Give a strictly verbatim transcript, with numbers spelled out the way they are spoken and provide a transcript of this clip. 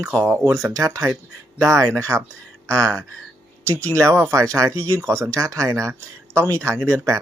ขอโอนสัญชาติไทยได้นะครับอ่า จริง ๆ แล้วฝ่ายชายที่ยื่นขอสัญชาติไทยนะ ต้องมีฐานเงินเดือน